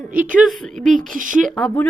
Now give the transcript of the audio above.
200 bin kişi abone.